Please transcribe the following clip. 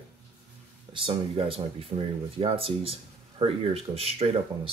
Some of you guys might be familiar with Yatzy's. Her ears go straight up on the